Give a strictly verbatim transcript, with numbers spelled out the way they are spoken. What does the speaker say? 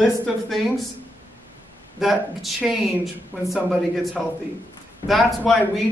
List of things that change when somebody gets healthy. That's why we